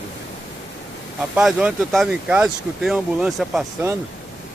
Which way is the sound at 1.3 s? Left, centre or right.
Centre.